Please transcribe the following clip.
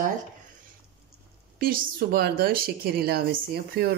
1 su bardağı şeker ilavesi yapıyorum.